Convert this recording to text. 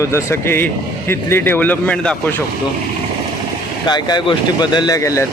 जसं की इथली डेव्हलपमेंट दाखवू शकतो, काय काय गोष्टी बदलल्या गेल्यात.